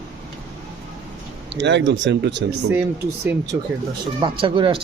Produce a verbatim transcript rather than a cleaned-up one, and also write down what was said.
একদম same to same. Same to same চোখের দর্শক, বাচ্চা করে আসছে।